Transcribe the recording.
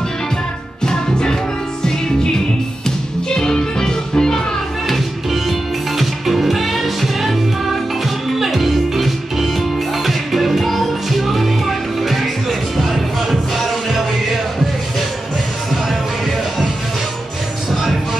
Have a tendency to keep it to private. Man like me, baby, won't you understand? Started from the bottom, now we here. Started we here. Started from